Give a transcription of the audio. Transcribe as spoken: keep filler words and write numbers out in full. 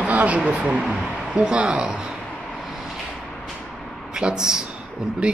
Garage gefunden. Hurra! Platz und Licht.